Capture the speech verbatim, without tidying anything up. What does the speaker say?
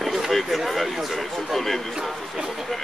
Vende a pagare gli interessi, lì il discorso secondo me.